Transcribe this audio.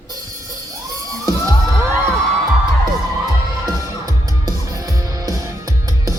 (no speech)